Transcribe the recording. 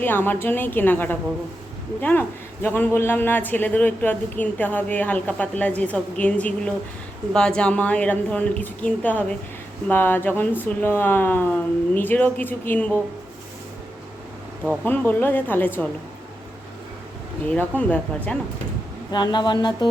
আমার জন্যই কেনাকাটা করবো, জানো। যখন বললাম না ছেলেদেরও একটু আধটু কিনতে হবে, হালকা পাতলা যেসব গেঞ্জিগুলো বা জামা এরম ধরনের কিছু কিনতে হবে, বা যখন শুনলো নিজেরও কিছু কিনবো, তখন বললো যে তাহলে চলো। এরকম ব্যাপার জানো। রান্না বান্না তো।